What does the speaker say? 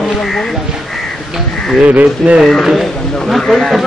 ये रेत ने।